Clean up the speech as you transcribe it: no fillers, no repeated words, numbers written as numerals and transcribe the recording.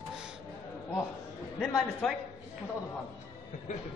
Boah, nimm meines Zeug, ich muss Auto fahren.